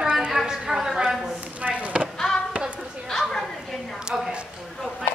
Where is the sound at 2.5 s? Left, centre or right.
Right.